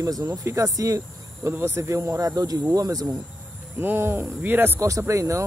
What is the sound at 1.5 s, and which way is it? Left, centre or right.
Speech, right.